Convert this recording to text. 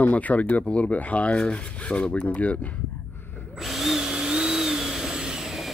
I'm gonna try to get up a little bit higher so that we can get.